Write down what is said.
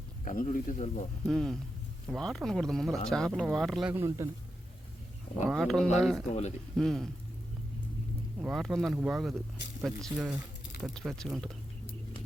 కన్ను ఉడికితే చాలు బావ. వాటర్ అనకూడదు ముందర, చేపలు వాటర్ లేకుండా ఉంటాను. వాటర్ ఉందా? లాగేసుకోవాలి అది. వాటర్ ఉందానికి బాగోదు, పచ్చిగా పచ్చి పచ్చిగా ఉంటుంది.